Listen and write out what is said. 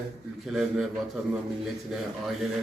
Ülkelerine, vatanına, milletine, ailelerine.